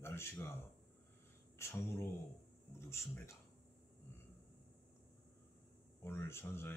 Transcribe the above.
날씨가 참으로 무덥습니다. 오늘 산사에.